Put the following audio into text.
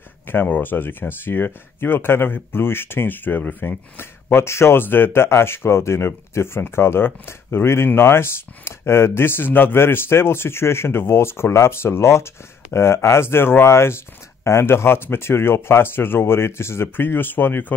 cameras, as you can see here. Give a kind of bluish tinge to everything, but shows the ash cloud in a different color. Really nice. This is not very stable situation. The walls collapse a lot as they rise, and the hot material plasters over it. This is the previous one. You can